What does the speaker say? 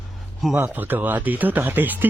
Mapagawa dito, tatesting.